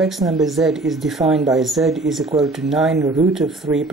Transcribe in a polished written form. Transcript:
Complex number z is defined by z is equal to 9 root of 3.